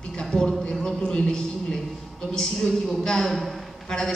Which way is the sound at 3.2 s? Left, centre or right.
Centre.